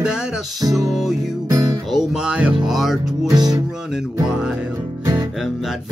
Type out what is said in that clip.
That I saw you, oh, my heart was running wild. And that